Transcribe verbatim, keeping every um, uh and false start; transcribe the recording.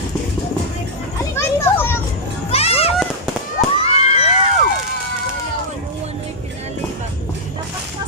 Wala, one oh one oy, pinali ba?